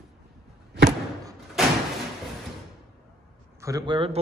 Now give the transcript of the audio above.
Put it where it